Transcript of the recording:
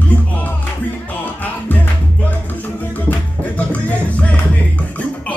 You are, we are, I am, but a crucial ligament in the creator's hand. Hey, you are.